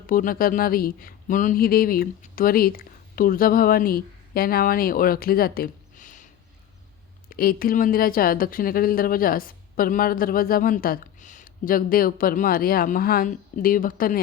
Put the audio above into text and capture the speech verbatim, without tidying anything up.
पूर्ण करणारी म्हणून ही देवी त्वरित तुळजाभवानी या नावाने ओळखली जाते. येथील मंदिराच्या दक्षिणेकडील दरवाजास परमार दरवाजा म्हणतात. जगदेव परमार या महान देवीभक्ताने.